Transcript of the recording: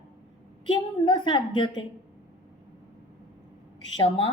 किं न साध्यते? क्षमा.